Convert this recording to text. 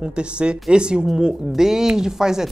Acontecer esse rumor desde faz